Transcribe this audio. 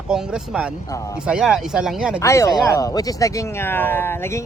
Congressman, isa lang yan, Ay, nag-iisa yan. oo. Which is naging